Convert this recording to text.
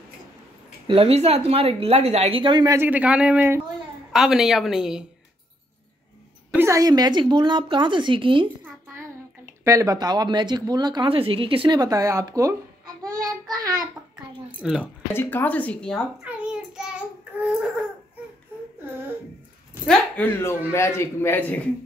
लवीसा तुम्हारे लग जाएगी कभी मैजिक दिखाने में। अब नहीं, अब नहीं। लवीसा ये मैजिक बोलना आप कहाँ से सीखी? पहले बताओ आप मैजिक बोलना कहाँ से सीखी, किसने बताया आपको? अभी मैं आपको हाथ पकड़ा। लो मैजिक कहाँ से सीखी आप? लो मैजिक मैजिक।